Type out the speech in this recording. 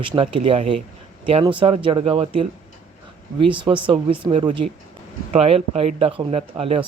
घोषणा केली आहे. त्यानुसार जळगावातील 20 व 26 मे रोजी ट्रायल फ्लाईट दाखवण्यात आले.